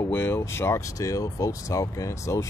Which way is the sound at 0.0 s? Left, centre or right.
Left.